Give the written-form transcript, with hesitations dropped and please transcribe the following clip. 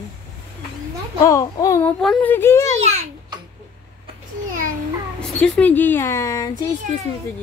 Oh, maupuan mo si Gian. Gian. Excuse me, Gian. Say excuse me to Gian.